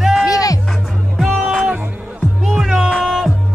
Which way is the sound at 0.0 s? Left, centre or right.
Centre.